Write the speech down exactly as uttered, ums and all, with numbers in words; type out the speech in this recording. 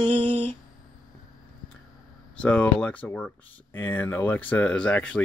So Alexa works, and Alexa is actually